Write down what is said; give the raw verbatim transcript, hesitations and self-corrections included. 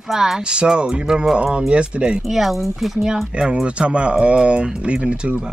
Fries. So, you remember um yesterday? Yeah, when you pissed me off. Yeah, we was talking about um leaving the tube out.